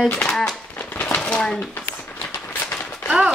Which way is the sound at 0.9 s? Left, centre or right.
Left.